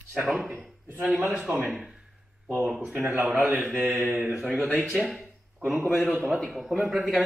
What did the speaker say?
Se rompe. Estos animales comen, por cuestiones laborales de nuestro amigo Taiche, con un comedero automático. Comen prácticamente.